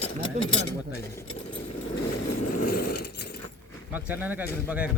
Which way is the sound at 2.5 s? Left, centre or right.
Left.